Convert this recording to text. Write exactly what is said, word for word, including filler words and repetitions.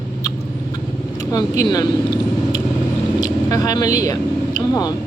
ความกลิ่นนั่น คล้ายๆมะลิอ่ะหอมหอม